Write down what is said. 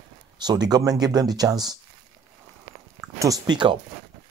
So the government gave them the chance to speak up.